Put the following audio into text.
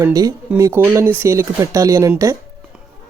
అండి. మీ కోళ్ళని సేలుకి పెట్టాలి అని అంటే.